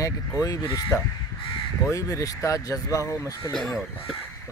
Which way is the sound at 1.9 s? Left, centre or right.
Left.